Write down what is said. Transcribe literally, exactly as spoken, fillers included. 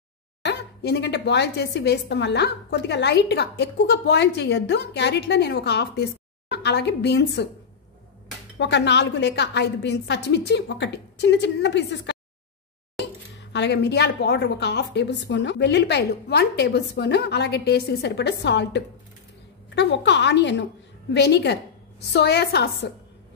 ఎందుకంటే బాయిల్ చేసి వేస్తాం వల్ల కొద్దిగా లైట్గా, ఎక్కువగా బాయిల్ చేయొద్దు. క్యారెట్లో నేను ఒక హాఫ్ తీసుకున్నాను. అలాగే బీన్స్ ఒక నాలుగు లేక ఐదు బీన్స్, పచ్చిమిర్చి ఒకటి చిన్న చిన్న పీసెస్, అలాగే మిరియాల పౌడర్ ఒక half table spoon, వెల్లుల్లిపాయలు one table spoon, అలాగే టేస్ట్ సరిపడే సాల్ట్, ఇక్కడ ఒక onion, vinegar, soya sauce.